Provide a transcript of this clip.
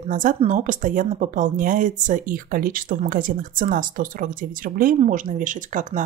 Назад, но постоянно пополняется их количество в магазинах. Цена 149 рублей. Можно вешать как на